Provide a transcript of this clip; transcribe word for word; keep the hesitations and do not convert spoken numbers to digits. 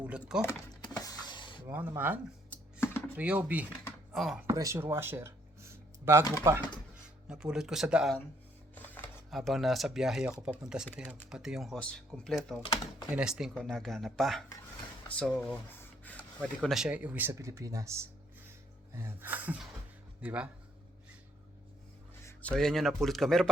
Napulot ko. Diba naman? Ryobi. Oh, pressure washer. Bago pa. Napulot ko sa daan habang nasa biyahe ako papunta sa Teha, pati yung hose kumpleto, tinesting ko, nagana pa. So, pwede ko na siya iuwi sa Pilipinas. Ayan. Di ba? So, ayan yung napulot ko. Meron pa.